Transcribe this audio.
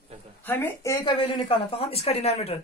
हमें ए का वैल्यू निकालना, तो हम इसका डिनोमिनेटर।